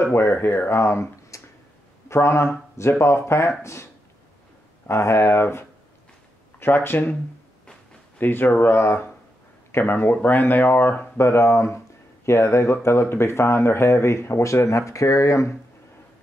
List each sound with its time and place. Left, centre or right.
0.0 s speech: left
0.7 s speech: left
1.3 s a sound: left
2.0 s speech: left
8.2 s speech: left
9.7 s a sound: left
10.2 s speech: left
11.1 s speech: left